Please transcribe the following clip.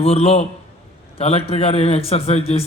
ఊర్లో కలెక్టర్ గారు ఏం ఎక్సర్సైజ్ చేశారు?